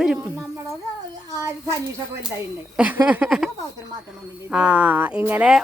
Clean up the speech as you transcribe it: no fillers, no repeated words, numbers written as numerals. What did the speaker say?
വരും. ആ ഇങ്ങനെ.